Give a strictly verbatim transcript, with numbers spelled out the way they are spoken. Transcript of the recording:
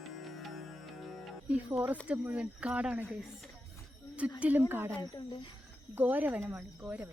ഈ ഫോറസ്റ്റ് മുഴുവൻ കാടാണ് ഗൈസ്. ചുറ്റിലും കാടാണ്, ഘോരവനമാണ്, ഘോരവനം.